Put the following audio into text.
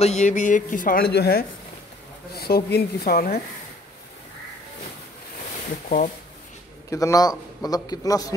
तो ये भी एक किसान जो है शौकीन किसान है। देखो आप कितना मतलब कितना।